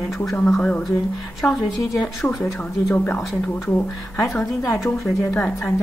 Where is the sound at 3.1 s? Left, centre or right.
Left.